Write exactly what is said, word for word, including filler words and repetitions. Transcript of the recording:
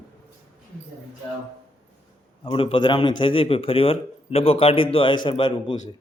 આપણે પધરામણી થઈ જાય પછી ફરીવાર ડબ્બો કાઢી જ દો, આઈસર બહાર ઊભું છે.